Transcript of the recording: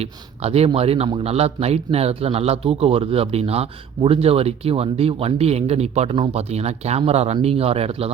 அதே மாதிரி நமக்கு நல்லா நைட் நேரத்தில் நல்லா தூக்கம் வருது அப்படின்னா முடிஞ்ச வரைக்கும் வண்டியை எங்கே நிப்பாட்டணும்னு பார்த்தீங்கன்னா கேமரா ரன்னிங் ஆகிற இடத்துல தான்.